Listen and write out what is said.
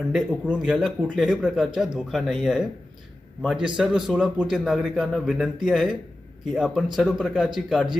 अंडे उकडून घ्यायला कुठल्याही प्रकारचा धोका नाही आहे. माझे सर्व सोलापूरच्या नागरिकांना विनंती आहे की आपण सर्व प्रकारची काळजी.